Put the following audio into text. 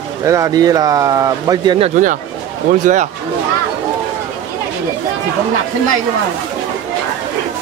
Đây là đi là bao nhiêu tiền nhỉ chú nhỉ? 4,5 à? Chỉ có nạp thế này thôi mà.